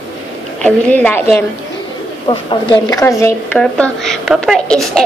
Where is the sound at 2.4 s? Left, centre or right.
Centre.